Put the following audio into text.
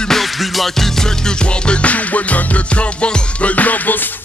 Females be like detectives while they chewing undercover. They love us.